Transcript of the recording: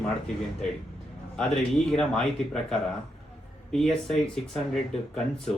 ಮಾಡ್ತೀವಿ ಅಂತ ಹೇಳಿ. ಆದರೆ ಈಗಿನ ಮಾಹಿತಿ ಪ್ರಕಾರ PSI 600 ಕನಸು.